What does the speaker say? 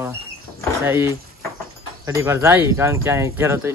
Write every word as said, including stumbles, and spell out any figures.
છે એ ઘડીક વાર જાય, કારણ કે અહીં ઘેર તો.